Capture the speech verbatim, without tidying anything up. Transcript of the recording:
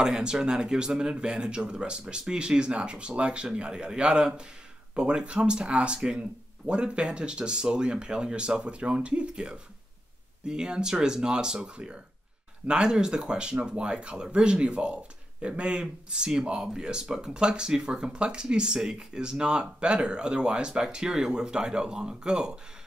Answer in that it gives them an advantage over the rest of their species, natural selection, yada yada yada. But when it comes to asking, what advantage does slowly impaling yourself with your own teeth give? The answer is not so clear. Neither is the question of why color vision evolved. It may seem obvious, but complexity for complexity's sake is not better. Otherwise, bacteria would have died out long ago.